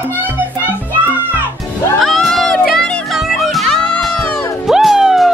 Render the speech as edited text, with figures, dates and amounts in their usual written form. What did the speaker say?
Oh, Daddy's already out! Woo!